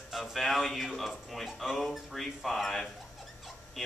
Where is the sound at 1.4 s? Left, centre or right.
Centre.